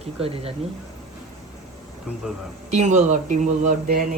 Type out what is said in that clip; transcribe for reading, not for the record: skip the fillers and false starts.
কি করে জানি, টিম্বল বার্ব দেন।